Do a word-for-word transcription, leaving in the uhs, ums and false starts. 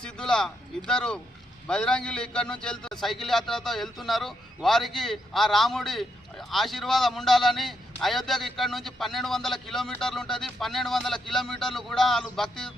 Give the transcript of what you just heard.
సిద్ధుల ఇద్దరు బజరంగిలు ఇక్కడ నుంచి వెళ్తూ సైకిల్ యాత్రతో వెళ్తున్నారు. వారికి ఆ రాముడి ఆశీర్వాదం ఉండాలని. అయోధ్యకు ఇక్కడ నుంచి పన్నెండు వందల కిలోమీటర్లు ఉంటుంది. పన్నెండు వందల కిలోమీటర్లు కూడా వాళ్ళు భక్తి.